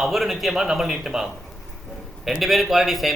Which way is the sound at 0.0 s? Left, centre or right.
Centre.